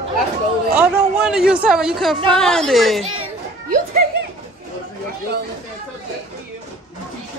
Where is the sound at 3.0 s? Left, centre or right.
Right.